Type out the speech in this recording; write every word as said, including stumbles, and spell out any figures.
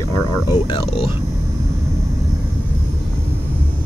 R R O L.